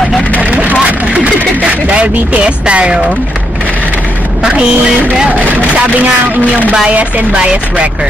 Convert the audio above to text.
Dahil BTS tayo. Paki sabi nga ang inyong bias and bias wrecker.